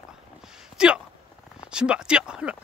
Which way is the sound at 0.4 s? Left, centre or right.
Centre.